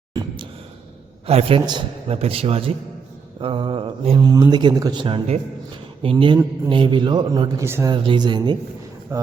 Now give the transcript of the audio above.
Hi friends, నా పేరు శివాజీ. నేను ముందుకు ఎందుకు వచ్చినా అంటే ఇండియన్ నేవీలో నోటిఫికేషన్ రిలీజ్ అయింది.